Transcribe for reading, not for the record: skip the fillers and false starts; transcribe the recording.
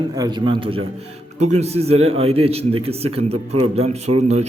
Ercüment Hoca. Bugün sizlere aile içindeki sıkıntı, problem, sorunları